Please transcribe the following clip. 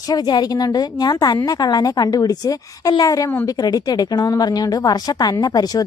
വർഷ വിചാരിക്കുന്നുണ്ട് ഞാൻ തന്നെ കള്ളനെ കണ്ടുപിടിച്ച് എല്ലാവരെയും മുമ്പിൽ ക്രെഡിറ്റ് എടുക്കണമെന്ന് പറഞ്ഞുകൊണ്ട് വർഷ തന്നെ.